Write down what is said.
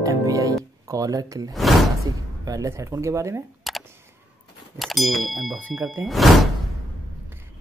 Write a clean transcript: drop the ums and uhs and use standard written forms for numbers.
MVI collar classic wireless headphone के बारे में। इसकी अनबॉक्सिंग करते हैं।